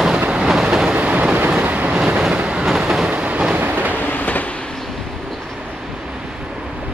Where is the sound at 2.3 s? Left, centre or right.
Right.